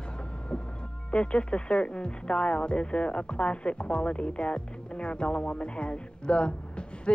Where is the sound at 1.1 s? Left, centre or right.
Left.